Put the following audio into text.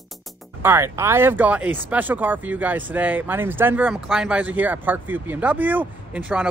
All right, I have got a special car for you guys today. My name is Denver. I'm a client advisor here at Parkview BMW in Toronto,